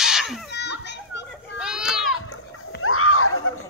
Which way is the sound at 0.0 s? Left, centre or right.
Centre.